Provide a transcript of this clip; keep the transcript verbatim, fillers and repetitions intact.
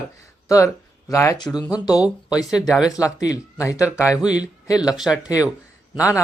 तर राया चिडून म्हणतो, पैसे द्यावेच लागतील, नाहीतर काय होईल हे लक्षात ठेव. नाना.